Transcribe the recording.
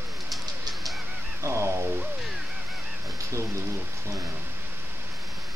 Oh, I killed the little clown.